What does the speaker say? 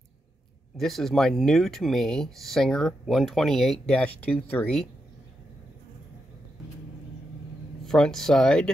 This is my new to me Singer 128-23. Front side.